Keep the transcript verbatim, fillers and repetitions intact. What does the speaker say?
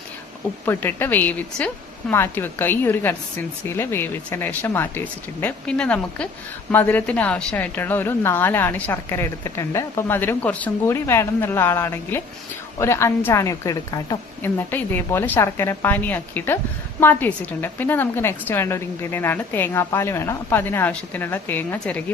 ഉപ്പിട്ടിട്ട് വേവിച്ച് മാറ്റി വെക്കുക. ഈ ഒരു കൺസിസ്റ്റൻസിയിൽ വേവിച്ചതിന് ശേഷം മാറ്റി വെച്ചിട്ടുണ്ട്. പിന്നെ നമുക്ക് മധുരത്തിന് ആവശ്യമായിട്ടുള്ള ഒരു നാലാണി ശർക്കര എടുത്തിട്ടുണ്ട്. അപ്പോൾ മധുരം കുറച്ചും കൂടി വേണം എന്നുള്ള ആളാണെങ്കിൽ ഒരു അഞ്ചാണിയൊക്കെ എടുക്കാം കേട്ടോ. എന്നിട്ട് ഇതേപോലെ ശർക്കര പാനിയാക്കിയിട്ട് മാറ്റി വെച്ചിട്ടുണ്ട്. പിന്നെ നമുക്ക് നെക്സ്റ്റ് വേണ്ട ഒരു ഇൻഗ്രീഡിയൻ്റ് ആണ് തേങ്ങാപ്പാൽ വേണം. അപ്പോൾ അതിനാവശ്യത്തിനുള്ള തേങ്ങ ചിരകി.